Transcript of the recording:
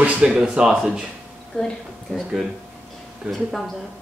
What you think of the sausage? Good. It's good. Good. 2 thumbs up.